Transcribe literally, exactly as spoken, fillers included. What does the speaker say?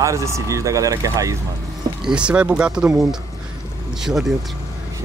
Esse vídeo da galera que é raiz, mano. Esse vai bugar todo mundo. Deixa lá dentro.